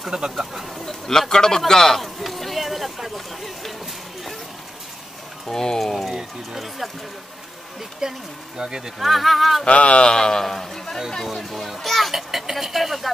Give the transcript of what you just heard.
लक्कड़ बग्गा. ओ. आगे देखो. हाँ. दो दो.